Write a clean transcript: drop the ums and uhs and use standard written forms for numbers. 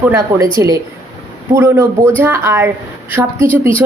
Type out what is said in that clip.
করেছিলে, পুরনো বোঝা আর সব কিছু পিছনে।